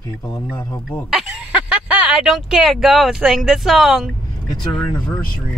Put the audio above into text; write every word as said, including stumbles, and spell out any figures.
People, I'm not hubog. I don't care. Go sing the song. It's our anniversary.